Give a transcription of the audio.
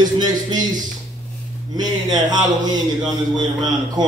This next piece, meaning that Halloween is on its way around the corner.